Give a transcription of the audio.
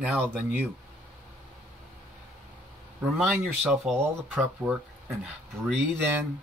now than you. Remind yourself of all the prep work and breathe in.